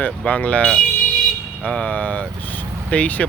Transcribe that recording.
Bangla 23শে।